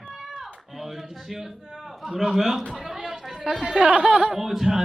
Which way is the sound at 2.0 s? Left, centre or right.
Centre.